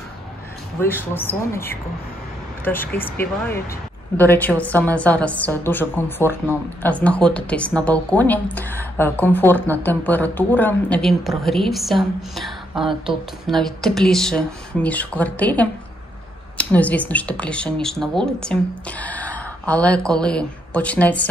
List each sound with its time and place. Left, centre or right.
0.7 s speech: centre
4.2 s a woman's voice: centre